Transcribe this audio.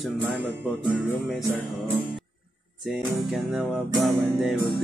To mine, but both my roommates are home. Think I know about when they will.